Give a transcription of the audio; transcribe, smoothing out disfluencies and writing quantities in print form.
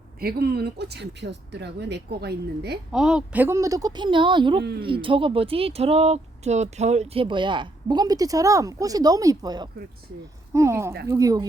백운무는 꽃이 안 피었더라고요. 내 거가 있는데. 백운무도 꽃 피면 요렇게 저거 뭐지? 저렇 저 별 제 뭐야? 모건비트처럼 꽃이 너무 이뻐요. 그렇지. 여기 있다. 여기.